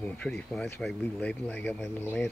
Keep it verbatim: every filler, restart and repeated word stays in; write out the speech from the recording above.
Doing pretty fine. It's my blue label. I got my little.